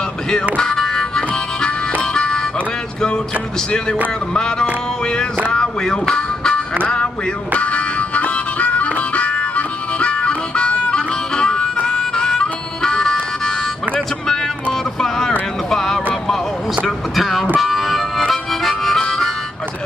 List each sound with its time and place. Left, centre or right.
0.6 s music: centre
4.3 s music: left
5.5 s speech: centre
6.1 s music: left
7.5 s harmonica: left; by 13.6 s centre
14.2 s vehicle: centre
15.7 s music: centre
16.8 s a sound: centre
17.6 s music: centre
18.3 s harmonica: centre